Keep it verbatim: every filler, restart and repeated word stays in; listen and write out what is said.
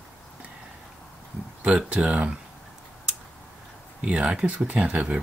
But, um, yeah, I guess we can't have everything.